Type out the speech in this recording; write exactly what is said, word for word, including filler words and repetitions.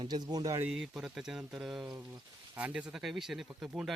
म्हणजेच बोंडाळी, परत त्याच्यानंतर अं, अंड्याचा तर काही विषय नाही, फक्त बोंडाळी.